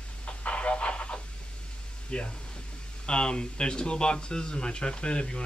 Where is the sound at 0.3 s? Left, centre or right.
Left.